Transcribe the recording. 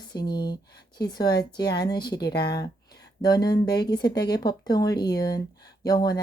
취소하지 않으시리라. 너는 멜기세덱의 법통을 이은 영원한.